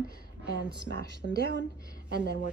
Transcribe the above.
And smash them down, and then we're